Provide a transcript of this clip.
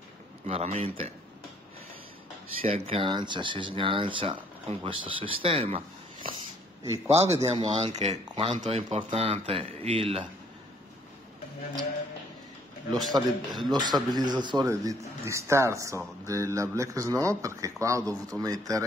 Veramente si aggancia, si sgancia con questo sistema. E qua vediamo anche quanto è importante lo stabilizzatore di sterzo della Black Snow, perché qua ho dovuto mettere.